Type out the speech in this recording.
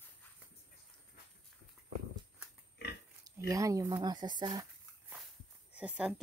Ayan, yung mga sasa.